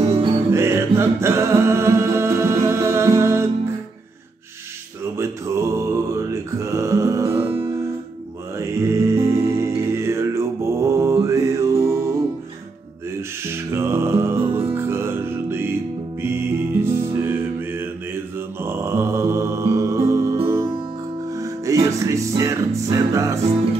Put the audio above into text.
Это так, чтобы только моей любовью дышал каждый письменный знак. Если сердце даст.